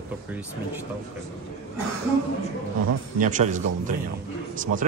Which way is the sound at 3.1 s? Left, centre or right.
Right.